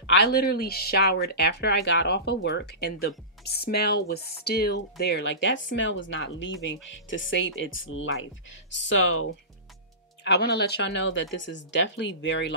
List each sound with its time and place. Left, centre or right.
0.0 s speech: left